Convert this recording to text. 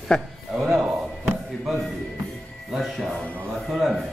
Una volta i barbieri lasciavano la sola.